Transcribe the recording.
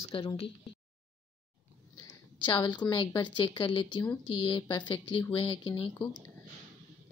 करूँगी। चावल को मैं एक बार चेक कर लेती हूँ कि ये परफेक्टली हुए हैं कि नहीं कुक।